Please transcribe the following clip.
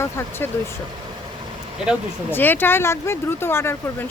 থাকছে 200। এটাও 200। যেটাই লাগবে দ্রুত অর্ডার করবেন।